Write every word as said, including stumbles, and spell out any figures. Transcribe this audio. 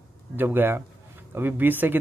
जब गया, अभी बीस से।